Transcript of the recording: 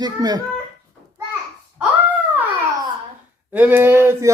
Mi? Aa! Evet.